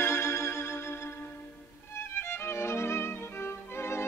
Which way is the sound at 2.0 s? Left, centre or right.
Left.